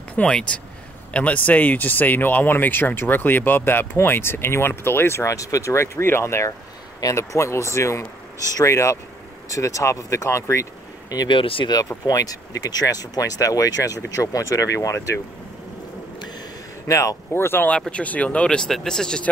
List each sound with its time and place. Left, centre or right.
0.1 s speech: centre; by 11.2 s left
11.2 s speech: left
11.9 s speech: left
16.8 s speech: left
17.3 s speech: left
17.6 s speech: centre